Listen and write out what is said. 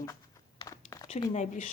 Czyli najbliższy.